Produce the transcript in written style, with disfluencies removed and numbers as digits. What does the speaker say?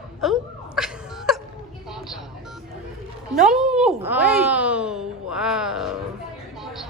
Oh. No! Wait. Oh, wow.